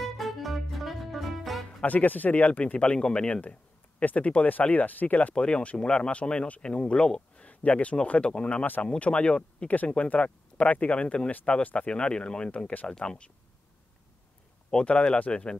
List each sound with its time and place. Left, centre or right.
0.0 s music: centre
1.9 s speech: left
2.6 s speech: left
4.0 s speech: left
5.3 s speech: left
12.8 s speech: centre
14.7 s speech: left